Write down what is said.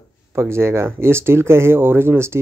पक जाएगा। ये स्टील का है, ओरिजिनल स्टील।